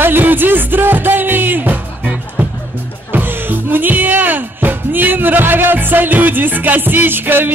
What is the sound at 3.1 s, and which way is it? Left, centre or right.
Music, right.